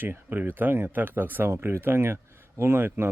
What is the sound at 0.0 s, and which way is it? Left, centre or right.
Speech, right.